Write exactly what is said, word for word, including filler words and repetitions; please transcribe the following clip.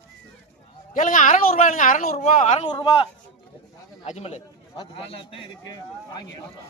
கேளுங்க. அறநூறுபா கேளுங்க. அறநூறுபா, அறநூறுபா. அஜ்மல்.